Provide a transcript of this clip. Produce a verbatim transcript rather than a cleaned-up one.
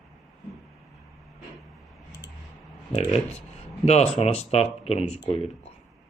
Evet. Daha sonra start butonumuzu koyuyorduk.